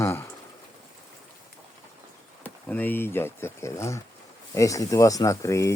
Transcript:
Вони їдять таке, да? А якщо вас накрить?